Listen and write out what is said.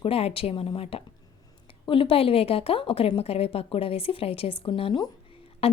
కూడా యాడ్ చేయమన్నమాట. ఉల్లిపాయలు వేగాక ఒక రెమ్మ కరివేపాకు కూడా వేసి ఫ్రై చేసుకున్నాను.